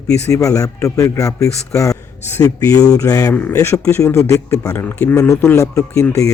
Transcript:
পিসি বা ল্যাপটপের graphics card, CPU, RAM এসব কিছু কিন্তু দেখতে পারেন, কিংবা নতুন ল্যাপটপ কিনতে গেলে।